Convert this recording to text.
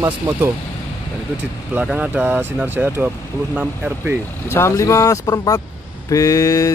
Mas Modo. Dan itu di belakang ada Sinar Jaya 26 RB. Jam 5.15 B.